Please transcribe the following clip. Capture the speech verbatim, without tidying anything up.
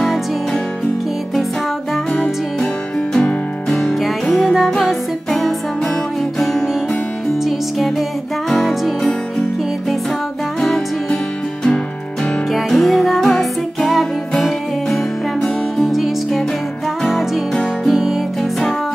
Que tem saudade, que ainda você pensa muito em mim. Diz que é verdade, que tem saudade, que ainda você quer viver pra mim. Diz que é verdade, que tem saudade.